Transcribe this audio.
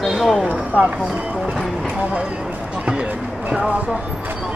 人肉大空都可以。